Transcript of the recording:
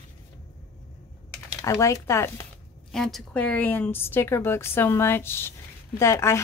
I like that antiquarian sticker book so much that I